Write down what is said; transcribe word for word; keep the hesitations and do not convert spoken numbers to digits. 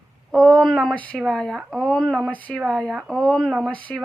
ఓం నమ శివాయ, ఓం నమ శివాయ, ఓం నమ శివాయ.